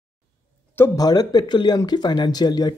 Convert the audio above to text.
तो भारत पेट्रोलियम की financial year.